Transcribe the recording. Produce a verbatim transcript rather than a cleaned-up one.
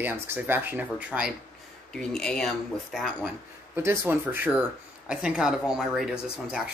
A Ms, because I've actually never tried doing A M with that one. But this one for sure, I think out of all my radios, this one's actually